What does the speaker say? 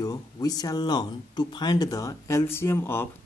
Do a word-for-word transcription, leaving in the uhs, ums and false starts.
We shall learn to find the L C M of